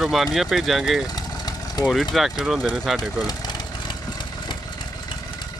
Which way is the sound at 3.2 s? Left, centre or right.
Left.